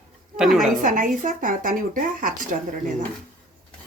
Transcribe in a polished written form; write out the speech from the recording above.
தண்ணி விடாத. நைஸாக நைஸாக தண்ணி விட்டு அரைச்சிட்டு வந்துட வேண்டியதுதான்.